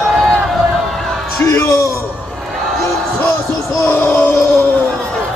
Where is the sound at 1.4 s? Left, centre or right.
Left.